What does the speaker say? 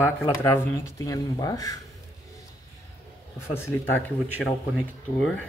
Aquela travinha que tem ali embaixo. Para facilitar aqui eu vou tirar o conector.